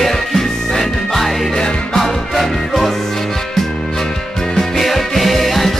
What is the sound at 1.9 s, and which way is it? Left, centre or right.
Music, centre.